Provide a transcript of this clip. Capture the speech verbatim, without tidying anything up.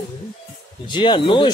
Dia no.